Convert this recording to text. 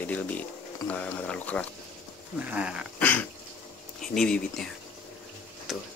Jadi lebih nggak terlalu keras. Nah, ini bibitnya tuh.